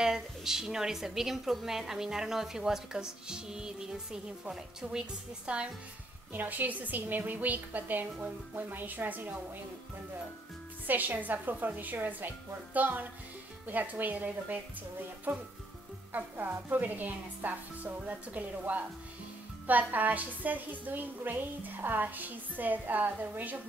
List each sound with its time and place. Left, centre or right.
0.0 s a woman's voice: centre
6.3 s a woman's voice: right
10.9 s a woman's voice: right